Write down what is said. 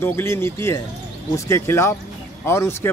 दोगली नीति है उसके खिलाफ और उसके।